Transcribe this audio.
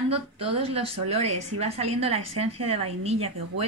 Todos los olores y va saliendo la esencia de vainilla que huele.